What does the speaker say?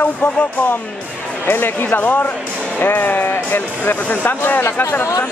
Un poco con el legislador, el representante de la Casa de Representantes.